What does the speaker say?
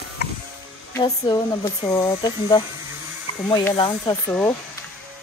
ལགས་སོ་རྣམ་པ་ཚོ། ད་ད་ལྟ་བུ་མོ་ཡར་ལངས་ཚར་སོང་།